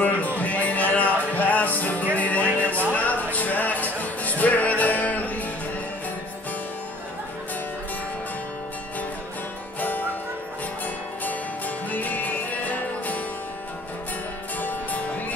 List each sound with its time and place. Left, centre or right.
0.0 s music: left
9.8 s music: left
11.2 s music: left
14.6 s music: left